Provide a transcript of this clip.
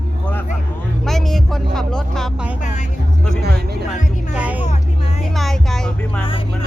โคราชฝั่งโน้น ไม่มีคนขับรถพาไปค่ะ เออพี่ไม้พี่ไม้ ไกลพี่ไม้ไกล เออพี่ไม้มัน